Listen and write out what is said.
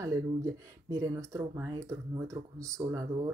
Aleluya. Mire, nuestro Maestro, nuestro Consolador.